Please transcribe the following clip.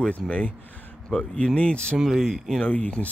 With me, but you need somebody, you know, you can.